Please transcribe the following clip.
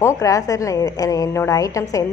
கிராசரியில் என்னோடய ஐட்டம்ஸ்.